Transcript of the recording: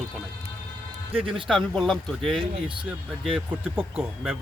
নাই। যে জিনিসটা আমি বললাম তো, যে কর্তৃপক্ষ।